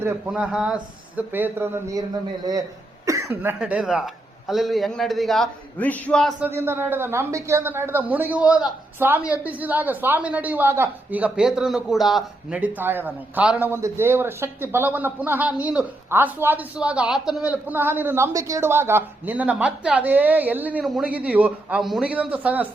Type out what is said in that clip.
ಪುನಃ ಪೇತ್ರನು ನೀರಿನ ಮೇಲೆ ನಡೆದ. ಅಲ್ಲಿ ಹೆಂಗ್ ನಡೆದೀಗ? ವಿಶ್ವಾಸದಿಂದ ನಡೆದ, ನಂಬಿಕೆಯಿಂದ ನಡೆದ, ಮುಳುಗಿ ಹೋದ. ಸ್ವಾಮಿ ಎಬ್ಬಿಸಿದಾಗ, ಸ್ವಾಮಿ ನಡೆಯುವಾಗ ಈಗ ಪೇತ್ರನು ಕೂಡ ನಡೀತಾ ಇದ್ದಾನೆ. ಕಾರಣ ಒಂದು, ದೇವರ ಶಕ್ತಿ ಬಲವನ್ನು ಪುನಃ ನೀನು ಆಸ್ವಾದಿಸುವಾಗ, ಆತನ ಮೇಲೆ ಪುನಃ ನೀನು ನಂಬಿಕೆ ಇಡುವಾಗ, ನಿನ್ನನ್ನು ಮತ್ತೆ ಅದೇ ಎಲ್ಲಿ ನೀನು ಮುಳುಗಿದೆಯೋ ಆ ಮುಳುಗಿದಂಥ.